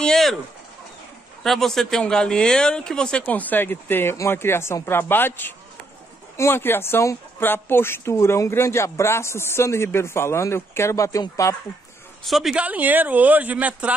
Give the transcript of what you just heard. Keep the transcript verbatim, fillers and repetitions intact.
Galinheiro. Para você ter um galinheiro que você consegue ter uma criação para abate, uma criação para postura. Um grande abraço, Sandro Ribeiro falando. Eu quero bater um papo sobre galinheiro hoje, metragem.